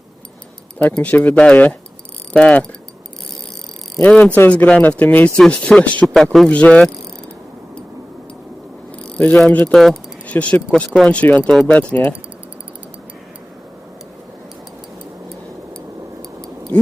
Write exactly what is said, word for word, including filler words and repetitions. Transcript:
Tak mi się wydaje. Tak. Nie wiem, co jest grane w tym miejscu, jest tyle szczupaków, że wiedziałem, że to się szybko skończy i on to obetnie.